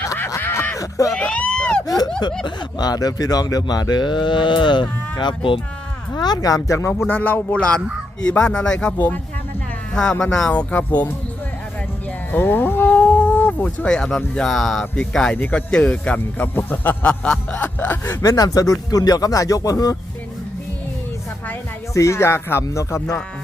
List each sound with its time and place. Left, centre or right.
0.3 s a sound: left
0.8 s a sound: left
1.1 s speech: centre
2.4 s speech: left
6.1 s speech: left
7.1 s a man's voice: left
8.2 s speech: centre
12.3 s a man's voice: left; by 17.6 s centre
17.6 s a sound: left
18.2 s speech: left
21.9 s speech: left